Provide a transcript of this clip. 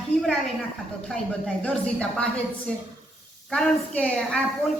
હીવરાવે નાખા તો થાય બધાય, દરજીતા પાસે જ છે. કારણ કે આ પોલ.